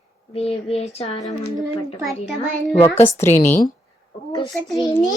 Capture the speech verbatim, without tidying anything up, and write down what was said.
వ్యభిచారమందు పట్టబడిన ఒక స్త్రీని ఒక స్త్రీని.